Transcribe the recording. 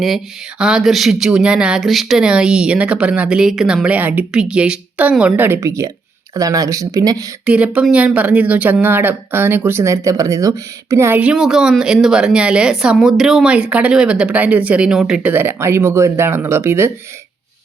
ആകർഷിച്ചു, ഞാൻ ആകൃഷ്ടനായി എന്നൊക്കെ പറയുന്ന അതിലേക്ക് നമ്മളെ അടുപ്പിക്കുക, ഇഷ്ടം കൊണ്ട് അടുപ്പിക്കുക, അതാണ് ആകർഷണം. പിന്നെ തിരപ്പം ഞാൻ പറഞ്ഞിരുന്നു, ചങ്ങാടം, അതിനെക്കുറിച്ച് നേരത്തെ പറഞ്ഞിരുന്നു. പിന്നെ അഴിമുഖം എന്ന് പറഞ്ഞാൽ സമുദ്രവുമായി കടലുമായി ബന്ധപ്പെട്ട അതിന്റെ ഒരു ചെറിയ നോട്ട് ഇട്ട് തരാം, അഴിമുഖം എന്താണെന്നുള്ളത്. അപ്പോൾ ഇത്.